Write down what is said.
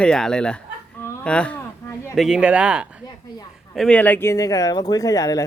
ขยะเลยเหรอ อ๋อ ฮะ ค่ะแยก เด็กหญิงดาด้า แยกขยะค่ะ ไม่มีอะไรกินยังไงมาคุยขยะเลยเหรอ